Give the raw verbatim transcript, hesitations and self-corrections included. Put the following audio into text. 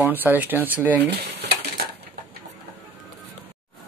कौन सा रेजिस्टेंस लेंगे।